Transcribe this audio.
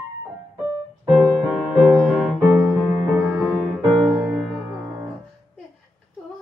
で、あとは。